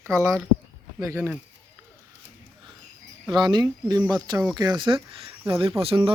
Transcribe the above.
Colour দেখে নেন, running, ডিম বাচ্চা ওকে আছে। যাদের পছন্দ।